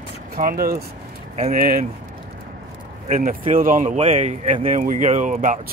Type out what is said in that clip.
condos, and then in the field on the way, and then we go about